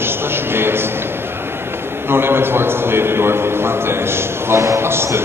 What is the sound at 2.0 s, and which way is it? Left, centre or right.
A man's voice, right.